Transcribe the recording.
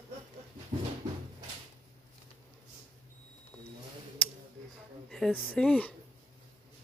Let's see.